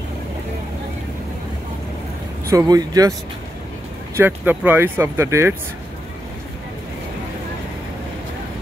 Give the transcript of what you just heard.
So we just check the price of the dates.